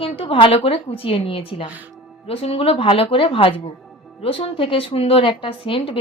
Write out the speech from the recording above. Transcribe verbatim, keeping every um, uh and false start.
কিন্তু ভালো করে কুচিয়ে নিয়েছিলাম। রসুনগুলো ভালো করে ভাজবো। রসুন থেকে সুন্দর একটা সেন্ট।